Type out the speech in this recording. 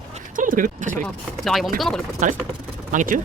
처음부터 긁 다시 긁. 내가 아예 멈 끊어버릴 거야. 잘했어. 망했쥬?